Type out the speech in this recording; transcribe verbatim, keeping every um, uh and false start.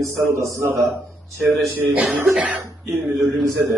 Mühendisler Odası'na da, Çevre Şehircilik İl Müdürlüğümüze de.